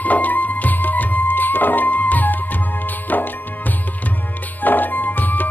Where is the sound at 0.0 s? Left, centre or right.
Left.